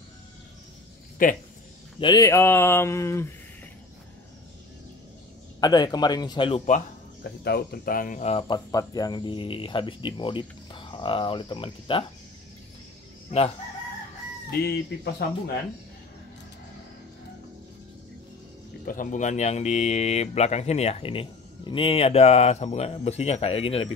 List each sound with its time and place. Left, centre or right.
1.2 s chicken: left
2.0 s speech: centre
5.6 s speech: centre
7.4 s speech: left
13.3 s chicken: left
14.5 s speech: left
18.9 s speech: left